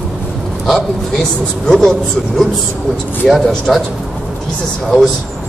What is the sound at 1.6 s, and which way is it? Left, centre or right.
A man's voice, centre.